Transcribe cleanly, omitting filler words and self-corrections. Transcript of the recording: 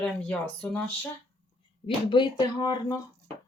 М'ясо наше відбите гарно.